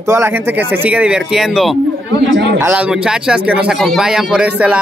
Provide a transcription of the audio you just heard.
Toda la gente que se sigue divirtiendo, a las muchachas que nos acompañan por este lado.